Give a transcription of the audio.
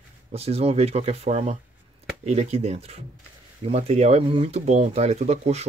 Vocês vão ver de qualquer forma ele aqui dentro. E o material é muito bom, tá? Ele é todo